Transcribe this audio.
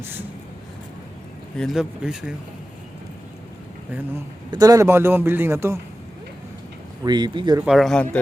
Ayan love, guys, ayun. Ayan oh. Ito lalo, mga lumang building na to. Creepy, pero parang haunted.